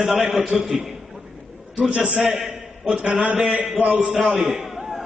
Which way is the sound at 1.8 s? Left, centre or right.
Right.